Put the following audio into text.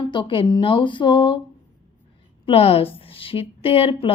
તો કે 900 પ્લસ 70.